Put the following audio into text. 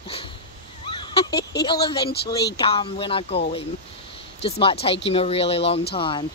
He'll eventually come when I call him. Just might take him a really long time.